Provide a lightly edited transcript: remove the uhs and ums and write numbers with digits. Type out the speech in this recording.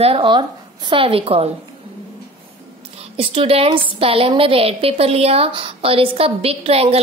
और फेविकॉल। स्टूडेंट्स, पहले हमने रेड पेपर लिया और इसका बिग ट्रायंगल।